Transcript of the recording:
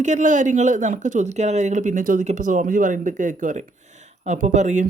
ചോദിക്കാനുള്ള കാര്യങ്ങൾ നിനക്ക് ചോദിക്കാനുള്ള കാര്യങ്ങൾ പിന്നെ ചോദിക്കുമ്പോൾ സ്വാമിജി പറയുന്നത് കേൾക്ക് പറയും. അപ്പോൾ പറയും.